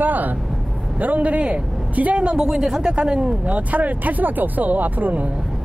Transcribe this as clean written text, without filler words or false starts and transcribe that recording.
여러분들이 디자인만 보고 이제 선택하는 차를 탈 수밖에 없어, 앞으로는.